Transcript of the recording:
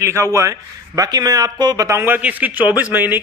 लिखा हुआ है। बाकी मैं आपको बताऊंगा कि इसकी 24 महीने।